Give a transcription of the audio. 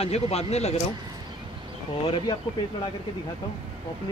मांझे को बांधने लग रहा हूँ और अभी आपको पेच लड़ा करके दिखाता हूँ। अपने।